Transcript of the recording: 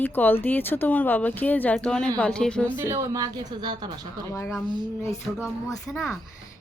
Call দিয়েছো তোমার বাবাকে, যার কারণে পাল্টিয়ে ফেলছে। দিলে ওই মা গেছে যা তা বাসা করে। আমার আম্মু, এই ছোট আম্মু আছে না।